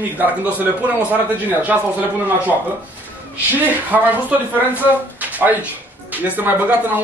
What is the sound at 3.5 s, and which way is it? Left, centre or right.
A man's voice, right.